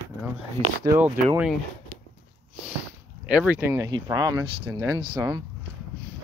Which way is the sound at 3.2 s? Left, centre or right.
Centre.